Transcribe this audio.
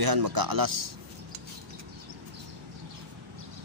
Magkakalas.